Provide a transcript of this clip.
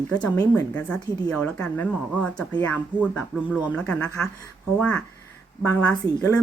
ก็จะไม่เหมือนกันซะทีเดียวแล้วกันแม่หมอก็จะพยายามพูดแบบรวมๆแล้วกันนะคะ เพราะว่า บางราศีก็เริ่ม